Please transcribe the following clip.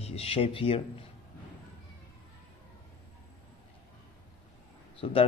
shape here. So